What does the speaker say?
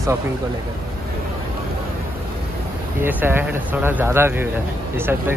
Shopping को लेकर। ये साइड थोड़ा ज़्यादा भीड़ है, इस साइड।